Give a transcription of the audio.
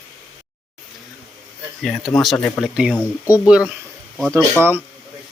Yan, ito mga sir, naibalik na yung cover, water pump.